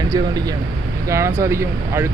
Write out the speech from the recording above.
ചെയ്തുകൊണ്ടിരിക്കുകയാണ്. കാണാൻ സാധിക്കും. അഴുക്ക്.